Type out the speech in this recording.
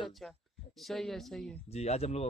अच्छा, सही है, सही है। जी, आज हम लोग।